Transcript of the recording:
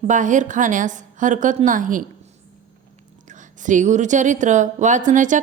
बाहेर खाण्यास हरकत नाही. श्री गुरुचरित्र वाचण्याच्या.